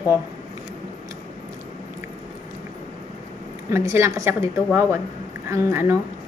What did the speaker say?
Ko. Mag-isa lang kasi ako dito. Wow, ang ano.